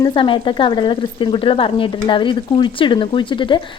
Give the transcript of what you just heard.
സമയത്തൊക്കെ അവിടെയുള്ള ക്രിസ്ത്യൻ കുട്ടികൾ പറഞ്ഞു കേട്ടിട്ടുണ്ട്, അവരിത് കുഴിച്ചിടുന്നു, കുഴിച്ചിട്ടിട്ട്.